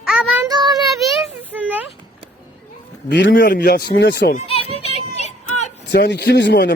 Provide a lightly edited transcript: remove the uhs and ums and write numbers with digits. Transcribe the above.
Aa, ben de oynayabilirsin ne? Bilmiyorum, Yasmin'e sor. Sen ikiniz mi oynamak?